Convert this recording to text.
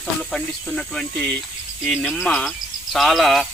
పండిస్తున్నటువంటి ఈ నిమ్మ చాలా.